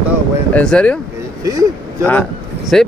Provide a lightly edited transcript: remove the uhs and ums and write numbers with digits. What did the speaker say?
Estado bueno. ¿En serio? Sí, ¿sí o no? Sí.